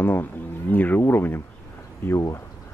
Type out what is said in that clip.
Оно ниже уровнем его.